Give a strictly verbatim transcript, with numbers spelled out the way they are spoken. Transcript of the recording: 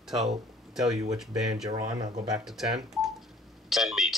tell, tell you which band you're on. I'll go back to ten. ten meters.